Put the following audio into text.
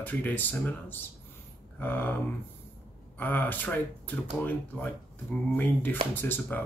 3-day seminars. Straight to the point, like the main differences about